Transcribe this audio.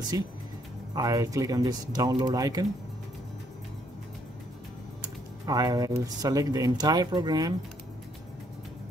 See, I click on this download icon. I will select the entire program.